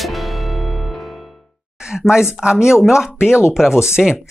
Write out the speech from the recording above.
Mas o meu apelo para você